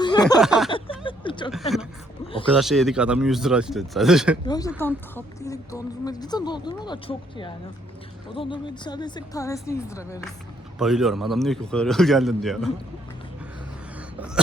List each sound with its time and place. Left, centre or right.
0.0 s a sound: centre
0.4 s a man's voice: centre
0.7 s a sound: centre
2.2 s speech: centre
2.6 s a man's voice: centre
4.4 s a man's voice: centre